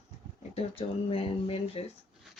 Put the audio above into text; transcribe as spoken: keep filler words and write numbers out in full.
এটা হচ্ছে ওর main dress.